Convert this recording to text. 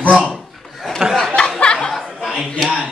Bro. I got it.